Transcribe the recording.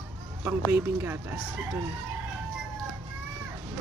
Pang babyng gatas. Ito na.